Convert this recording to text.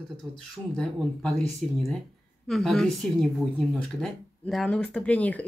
Этот вот шум, да, он поагрессивнее, да? Угу. Поагрессивнее будет немножко, да? Да, но выступление их.